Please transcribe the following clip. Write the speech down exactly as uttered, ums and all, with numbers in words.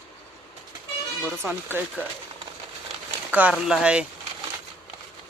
बरंच आणि काय काय कारला आहे.